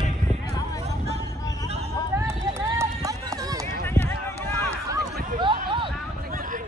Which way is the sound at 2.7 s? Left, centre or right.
Centre.